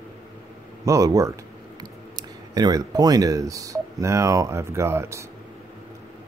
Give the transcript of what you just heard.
Well, it worked. Anyway, the point is, now I've got